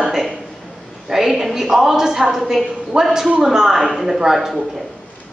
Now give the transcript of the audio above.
Thing, right? And we all just have to think, what tool am I in the broad toolkit?